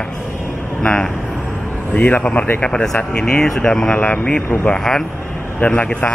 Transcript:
Nah, jadi Lapang Merdeka pada saat ini sudah mengalami perubahan dan lagi tahap.